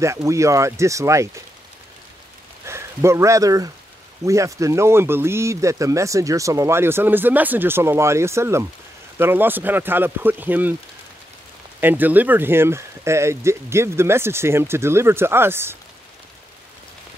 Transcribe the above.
That we dislike. But rather, we have to know and believe that the Messenger sallallahu alaihi wasallam is the Messenger sallallahu alaihi wasallam. That Allah subhanahu wa ta'ala put him and delivered him, give the message to him to deliver to us.